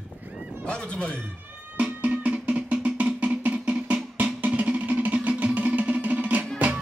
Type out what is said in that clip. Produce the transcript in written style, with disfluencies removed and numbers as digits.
Alu atu mai.